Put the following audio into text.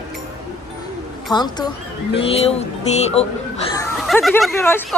Quanto? Meu Deus. Virou as